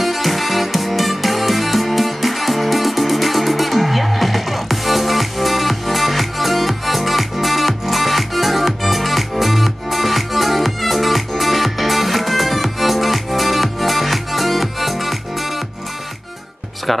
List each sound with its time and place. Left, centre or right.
0.0 s music: centre